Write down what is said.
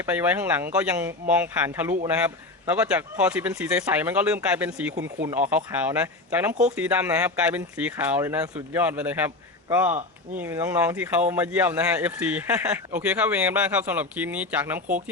ไปไว้ข้างหลังก็ยังมองผ่านทะลุนะครับ แล้วก็จากพอสีเป็นสีใสๆมันก็เริ่มกลายเป็นสีขุ่นๆออกขาวๆนะ จากน้ำโค้กสีดำนะครับ กลายเป็นสีขาวเลยนะ สุดยอดไปเลยครับ ก็นี่น้องๆที่เขามาเยี่ยมนะฮะ FC โอเคครับเป็นไงบ้างครับสำหรับคลิปนี้จากน้ำโค้กที่